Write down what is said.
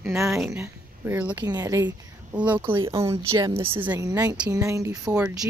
9. We're looking at a locally owned gem. This is a 1994 G.